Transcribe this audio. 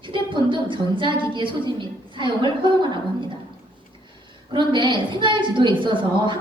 휴대폰 등 전자기기의 소지 및 사용을 허용하라고 합니다. 그런데 생활지도에 있어서